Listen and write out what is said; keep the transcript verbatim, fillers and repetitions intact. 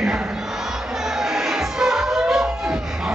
Small boy.